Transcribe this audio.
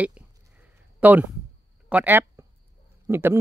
Tôn, cốt ép, những tấm.